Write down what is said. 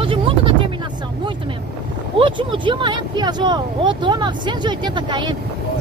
De muita determinação, muito mesmo. Último dia o Marrento viajou, rodou 980 km.